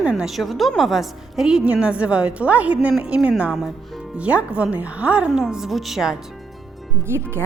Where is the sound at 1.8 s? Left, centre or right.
Centre.